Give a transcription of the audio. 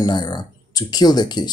Naira to kill the case.